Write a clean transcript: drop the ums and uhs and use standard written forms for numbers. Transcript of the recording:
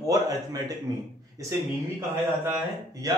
और arithmetic mean. इसे mean भी कहा जाता है या।